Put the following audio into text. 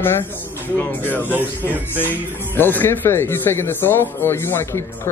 Man? I'm gonna get a low skin fade. Low skin fade. You taking this off or you want to keep